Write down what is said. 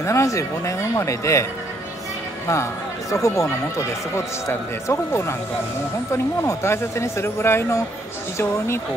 75年生まれで、まあ祖父母の元で過ごしたんで、祖父母なんかはもう本当に物を大切にするぐらいの非常にこ